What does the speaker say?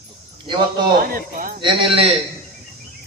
ಇವತ್ತು ಏನಿಲ್ಲಿ.